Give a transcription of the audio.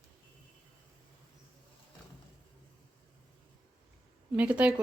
మిగతా.